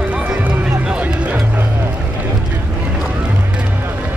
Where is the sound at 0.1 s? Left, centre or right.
Right.